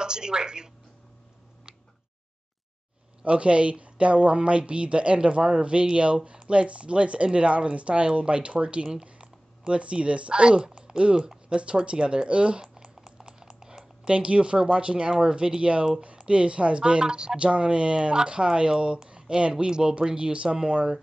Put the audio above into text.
To derape you. Okay, that might be the end of our video. Let's end it out in style by twerking. Let's see this. Ooh, ooh, let's twerk together. Ooh. Thank you for watching our video. This has been John and Kyle, and we will bring you some more.